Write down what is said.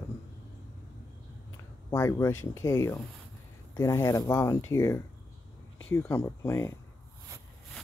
White Russian kale. Then I had a volunteer cucumber plant.